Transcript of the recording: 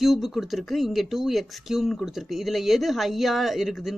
Cube கொடுத்துருக்கு, இங்கே 2x கியூப்னு கொடுத்துருக்கு. இதில் எது ஹையாக இருக்குதுன்னு.